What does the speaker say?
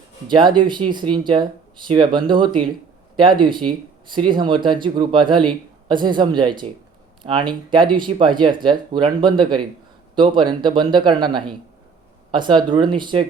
ज्या दिवशी श्रींच्या शिव्या बंद होतील त्या दिवशी श्री समर्थांची कृपा झाली असे समजायचे आणि त्या दिवशी पाहिजे असल्यास पुराण बंद करीन, तोपर्यंत बंद करणार नाही असा दृढ निश्चय.